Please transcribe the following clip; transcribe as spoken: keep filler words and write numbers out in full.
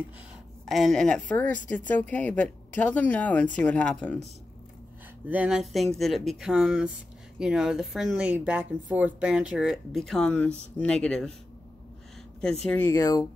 And, and at first it's okay, but tell them no and see what happens. Then I think that it becomes, you know, the friendly back and forth banter, it becomes negative. Because here you go.